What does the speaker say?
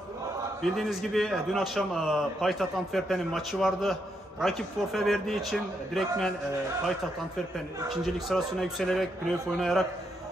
Bildiğiniz gibi dün akşam Paytaht Antwerpen'in maçı vardı. Rakip forfe verdiği için direktmen Paytaht Antwerpen ikincilik sırasına yükselerek playoff oynayarak.